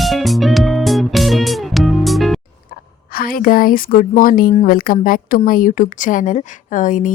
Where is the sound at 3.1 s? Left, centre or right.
Left.